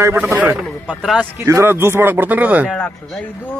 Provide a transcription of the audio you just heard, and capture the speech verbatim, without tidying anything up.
ಆಗ್ಬಿಟ್ಟತಲ್ರಿ. ಪತ್ರಾಸ್. ಇದ್ರ ಜ್ಯೂಸ್ ಮಾಡಕ್ ಬರ್ತೇನ್ರಿ ಅದು? ಆಗ್ತದ ಇದು.